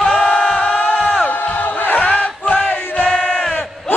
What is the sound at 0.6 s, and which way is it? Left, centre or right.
Crowd, left.